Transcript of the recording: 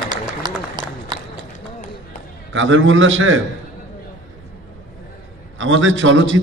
কাদের মোল্লা সাহেব, আমাদের চলচ্চিত্র।